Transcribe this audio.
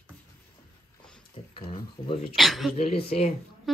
Така, хубавичко, вижда ли се?